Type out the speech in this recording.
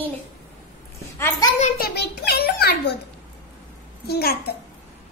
ಅರ್ಧ ಗಂಟೆ ಬಿಟ್ಟು ಮೇಲೆ ಮಾಡ್ಬೋದು. ಹಿಂಗಾತು.